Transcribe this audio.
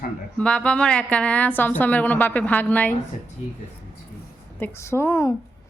বাপ আমার একা, হ্যাঁ, চমচমের কোনো বাপে ভাগ নাই। আচ্ছা ঠিক আছে, ঠিক আছে। দেখছো?